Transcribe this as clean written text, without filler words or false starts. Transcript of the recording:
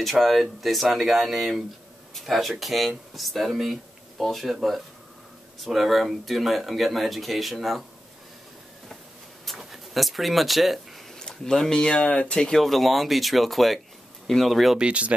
They signed a guy named Patrick Kane instead of me. Bullshit, but it's whatever. I'm getting my education now. That's pretty much it. Let me take you over to Long Beach real quick, even though the real beach has been.